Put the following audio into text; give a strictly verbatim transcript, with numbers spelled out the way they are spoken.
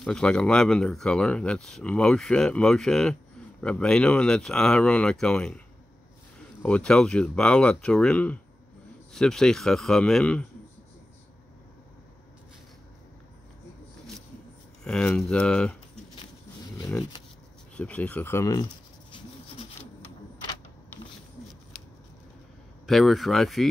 Looks like a lavender color. That's Moshe, Moshe Rabbeinu, and that's Aharon HaKohen. Oh, it tells you Baal HaTurim, Sifsei Chachamim, and uh, a minute, Sifsei Chachamim, Perish Rashi.